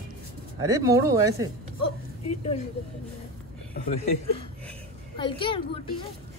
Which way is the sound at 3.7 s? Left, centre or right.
Left.